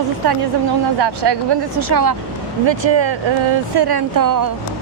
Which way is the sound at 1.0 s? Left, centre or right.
Right.